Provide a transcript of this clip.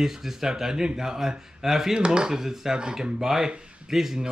It's the stout I drink now. I feel most of the stout you can buy, at least in